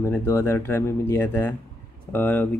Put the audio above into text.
मैंने 2018 में भी लिया था और अभी।